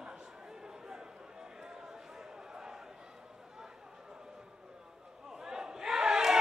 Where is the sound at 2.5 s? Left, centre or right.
Centre.